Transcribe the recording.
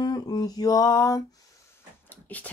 Ja, ich